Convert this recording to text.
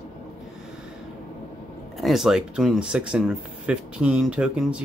I think it's like between 6 and 15 tokens.